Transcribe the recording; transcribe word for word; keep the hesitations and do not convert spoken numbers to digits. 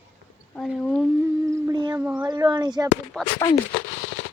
અને ઉમણી આમાં હલવાણી છે આપણી પતંગ.